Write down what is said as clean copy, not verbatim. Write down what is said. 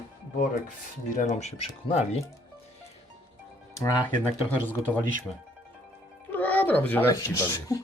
Borek z Mirelą się przekonali. Ach, jednak trochę rozgotowaliśmy. Dobra, będzie lepszy bardziej.